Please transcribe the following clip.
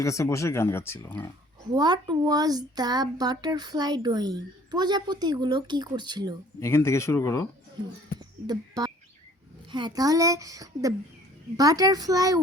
কাছে বসে গান গাচ্ছিল, হ্যাঁ। What was the butterfly doing? প্রজাপতিগুলো কি করছিল? এখান থেকে শুরু করো। হ্যাঁ, তাহলে the butterfly.